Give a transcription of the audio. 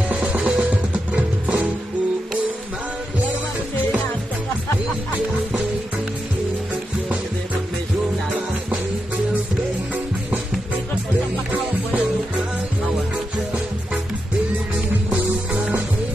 (no speech)